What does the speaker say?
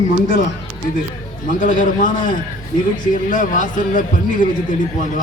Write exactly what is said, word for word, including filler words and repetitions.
மங்களம். இது மங்களகரமான நிகழ்ச்சிகளில் வாசல்ல பன்னீரை வச்சு தெளிப்போம். அந்த.